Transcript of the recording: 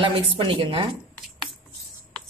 நல்லா மிக்ஸ் பண்ணிக்கோங்க.